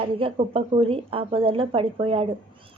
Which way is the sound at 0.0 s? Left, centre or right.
Right.